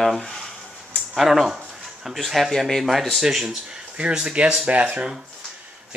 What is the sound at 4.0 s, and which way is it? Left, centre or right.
Speech, centre.